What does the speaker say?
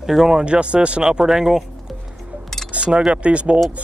You're going to adjust this an upward angle, snug up these bolts.